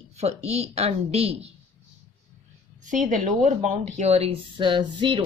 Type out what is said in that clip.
For E and D, see the lower bound here is 0.